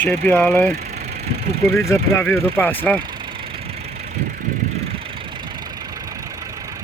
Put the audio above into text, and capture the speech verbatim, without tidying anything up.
Siebie, ale kukurydza prawie do pasa.